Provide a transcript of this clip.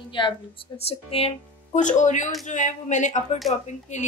ये आप यूज़ कर सकते हैं। कुछ ओरियोज जो है वो मैंने अपर टॉपिंग के लिए।